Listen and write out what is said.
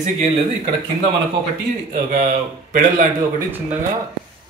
Basic ఏం లేదు, ఇక్కడ కింద మనకు ఒక పెడల్ లాంటిది ఒకటి చిన్నగా.